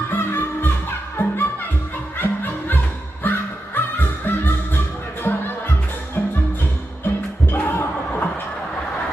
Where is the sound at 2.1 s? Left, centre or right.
Left.